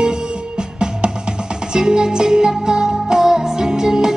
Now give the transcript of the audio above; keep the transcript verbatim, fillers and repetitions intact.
சின்ன சின்ன பாப்பா.